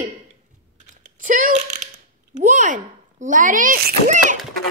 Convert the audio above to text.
2, 1. Let it rip.